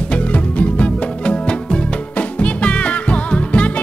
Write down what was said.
Ki baaxoon.